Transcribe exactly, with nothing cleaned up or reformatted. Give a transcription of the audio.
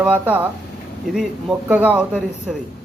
తర్వాత ఇది మొక్కగా అవతరిస్తుంది.